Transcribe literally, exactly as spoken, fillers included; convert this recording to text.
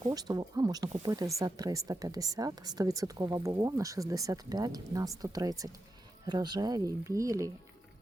Коштував, а можна купити за триста п'ятдесят, сто відсотків бавовна, шістдесят п'ять на сто тридцять. Рожеві, білі.